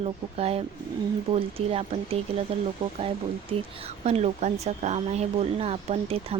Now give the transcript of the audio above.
लोक काय बोलतील, आपण ते केलं तर लोक काय बोलतील. पण लोकांचं काम आहे बोलणं, आपण ते.